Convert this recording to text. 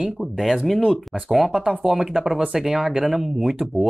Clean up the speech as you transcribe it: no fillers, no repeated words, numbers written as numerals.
5, 10 minutos. Mas com uma plataforma que dá para você ganhar uma grana muito boa.